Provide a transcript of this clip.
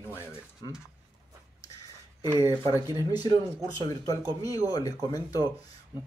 Para quienes no hicieron un curso virtual conmigo, les comento un